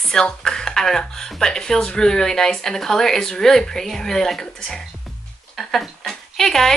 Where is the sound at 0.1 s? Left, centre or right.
Centre.